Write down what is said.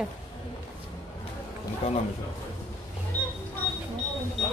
간단합니다.